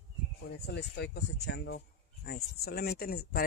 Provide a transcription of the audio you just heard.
Por eso le estoy cosechando a esto. Solamente para